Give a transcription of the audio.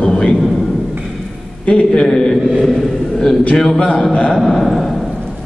Noi, e Giovanna.